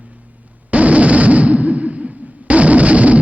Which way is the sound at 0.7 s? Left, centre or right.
Right.